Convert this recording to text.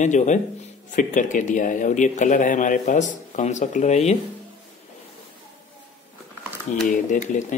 जो है फिट करके दिया है। और ये कलर है हमारे पास, कौन सा कलर है ये देख लेते हैं।